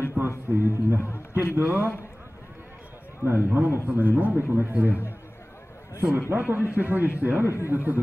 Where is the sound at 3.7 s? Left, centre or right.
Right.